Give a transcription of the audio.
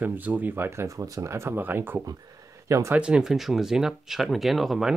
Sowie weitere Informationen. Einfach mal reingucken. Ja, und falls ihr den Film schon gesehen habt, schreibt mir gerne eure Meinung.